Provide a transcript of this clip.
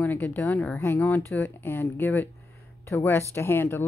When I get done, or hang on to it and give it to Wes to hand deliver.